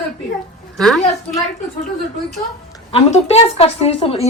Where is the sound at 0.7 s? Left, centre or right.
Centre.